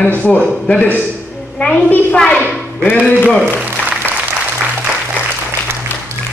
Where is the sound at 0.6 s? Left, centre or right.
Centre.